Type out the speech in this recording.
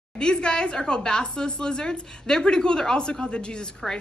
These guys are called basilisk lizards. They're pretty cool. They're also called the Jesus Christ.